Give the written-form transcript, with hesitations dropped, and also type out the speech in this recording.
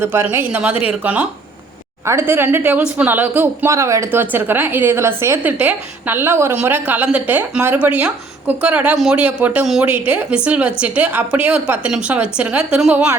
பாருங்கள், இந்த மாதிரி இருக்கணும். அடுத்து 2 டேபிள் ஸ்பூன் அளவுக்கு உப்புமா ரவை எடுத்து வச்சுருக்கிறேன். இது இதில் சேர்த்துட்டு நல்லா ஒரு முறை கலந்துட்டு மறுபடியும் குக்கரோட மூடியை போட்டு மூடிட்டு விசில் வச்சுட்டு அப்படியே ஒரு 10 நிமிஷம் வச்சுருங்க. திரும்பவும்.